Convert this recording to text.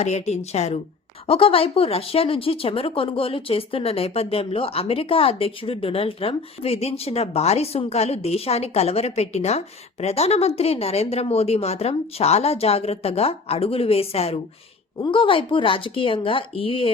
పర్యటించారు. ఒకవైపు రష్యా నుంచి చమురు కొనుగోలు చేస్తున్న నేపథ్యంలో అమెరికా అధ్యక్షుడు డొనాల్డ్ ట్రంప్ విధించిన భారీ సుంకాలు దేశాన్ని కలవరపెట్టినా ప్రధానమంత్రి నరేంద్ర మోదీ మాత్రం చాలా జాగ్రత్తగా అడుగులు వేశారు. ఇంకోవైపు రాజకీయంగా ఈ